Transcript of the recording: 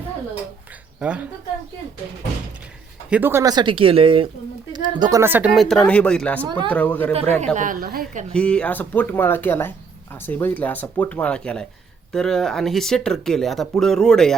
झालं. हा? दुकान केलं. हे दुकानासाठी केलंय. मग ते घर दुकानासाठी मित्रांनो, हे बघितलं असं पत्र वगैरे ब्रँड टाकून ही असं पोटमाळा केलाय, असं हे बघितलंय, असा पोटमाळा केलाय. तर आणि हे शेटर केलंय. आता पुढं रोड आहे.